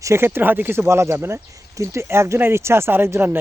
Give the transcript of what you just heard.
সেক্ষেত্রে হয়তো কিছু বলা যাবে না, কিন্তু একজনের ইচ্ছা আছে আরেকজনের নাই।